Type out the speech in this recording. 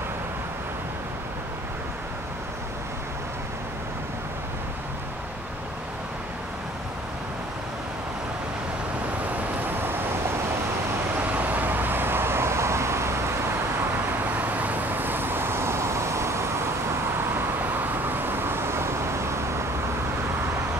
(no speech)